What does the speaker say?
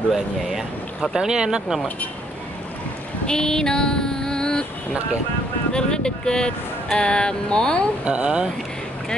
Duanya ya. Hotelnya enak nggak, Mak? Enak. Enak ya? Karena deket mall.